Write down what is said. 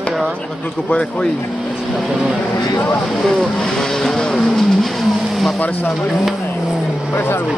Já, za chvilku pojede chojí. Má 52. 52.